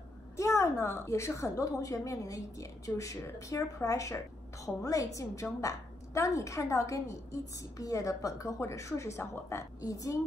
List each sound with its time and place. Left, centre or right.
0.4 s a woman's voice: left